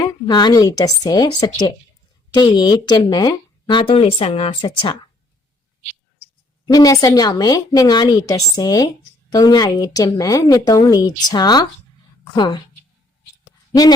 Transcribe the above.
5လီ10 17တရေ1မှန်5 3လီ15 16နှစ်နဲ့ဆက်မြောက်မယ်2 5လီ10 3ညရေ1မှန်2 3လီ6ခွန်နှစ်။